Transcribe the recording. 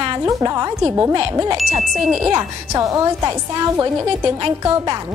Lúc đó thì bố mẹ mới lại chợt suy nghĩ là trời ơi, tại sao với những cái tiếng Anh cơ bản.